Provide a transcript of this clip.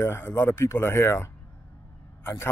A lot of people are here. And